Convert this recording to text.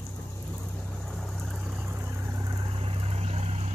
(no speech)